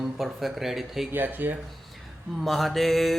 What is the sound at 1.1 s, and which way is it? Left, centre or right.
Speech, right.